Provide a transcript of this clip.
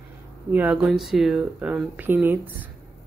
You are going to pin it.